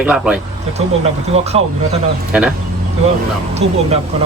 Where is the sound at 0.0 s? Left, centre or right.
Centre.